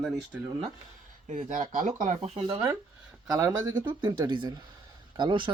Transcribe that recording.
স্টাইলের ওড়না। এই যে যারা কালো কালার পছন্দ করেন, কালার মাঝে কিন্তু তিনটা ডিজাইন, কালোর সাথে।